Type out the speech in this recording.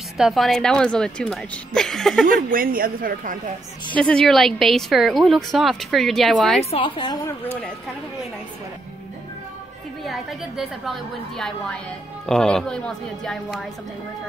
Stuff on it. That one's a little bit too much. You would win the ugly sweater contest. This is your like base for, oh, it looks soft for your DIY. It's very soft and I don't want to ruin it. It's kind of a really nice sweater. But yeah, if I get this, I probably wouldn't DIY it. It really wants me to DIY something with her.